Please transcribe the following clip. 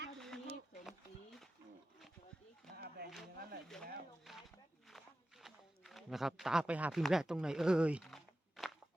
นะครับ ตามไปหาพิมพ์แรกตรงไหนเอ่ย